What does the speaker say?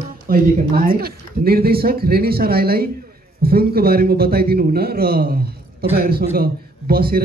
अहिलेका नायक निर्देशक रेनिसा राईलाई फिल्मको बारेमा बताइदिनु हुन र तपाईँहरूसँग बसेर।